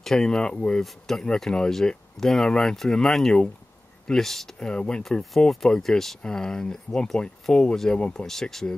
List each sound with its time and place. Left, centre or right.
0.0 s speech: centre